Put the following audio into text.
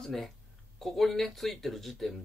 ずね、ここにね、ついてる時点。